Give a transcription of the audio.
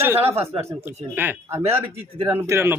ছাড়া 5% কইছেন। হ্যাঁ। আর মেধাভিত্তিক 93। 93।